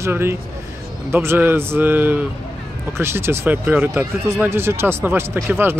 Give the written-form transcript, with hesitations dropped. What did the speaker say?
Jeżeli dobrze określicie swoje priorytety, to znajdziecie czas na właśnie takie ważne.